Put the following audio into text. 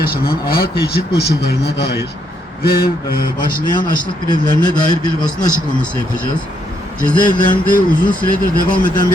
Yaşanan ağır tecrit koşullarına dair ve başlayan açlık grevlerine dair bir basın açıklaması yapacağız. Cezaevlerinde uzun süredir devam eden bir